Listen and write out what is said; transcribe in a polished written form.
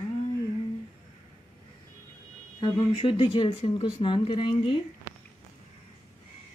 अब हम शुद्ध जल से उनको स्नान कराएंगे।